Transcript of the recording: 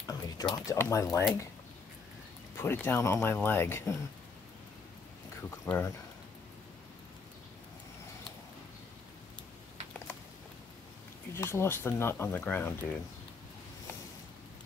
Oh, you dropped it on my leg? You put it down on my leg. Kookaburra. You just lost the nut on the ground, dude.